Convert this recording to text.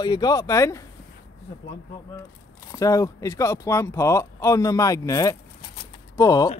What you got, Ben? Just a plant pot, mate. So he's got a plant pot on the magnet, but